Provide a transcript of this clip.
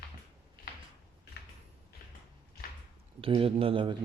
Tu jedna nawet.